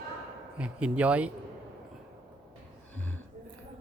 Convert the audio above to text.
หินย้อย